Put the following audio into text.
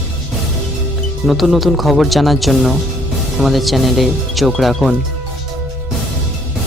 নতুন নতুন খবর জানার জন্য আমাদের চ্যানেলে চোখ রাখুন।